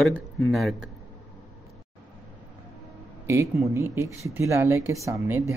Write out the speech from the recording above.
स्वर्ग नरक। एक मुनि एक शिथिलालय के सामने।